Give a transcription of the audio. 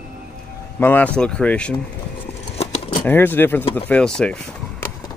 My last little creation. Now here's the difference with the fail-safe.